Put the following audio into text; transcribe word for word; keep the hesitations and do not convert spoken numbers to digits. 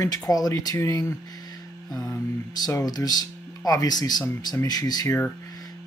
Print quality tuning. Um, so there's obviously some, some issues here.